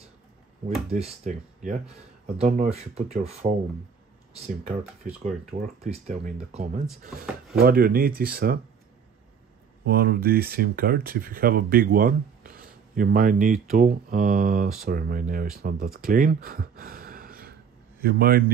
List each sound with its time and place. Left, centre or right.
0.8 s speech: right
7.2 s speech: centre
7.6 s speech: right
9.8 s speech: right